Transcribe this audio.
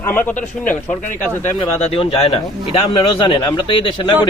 আমার কথাটা শুনে, সরকারি কাছে তো এমনি বাধা দিওন যায় না, এটা আপনারাও জানেন, আমরা তো এই দেশের নাগরিক।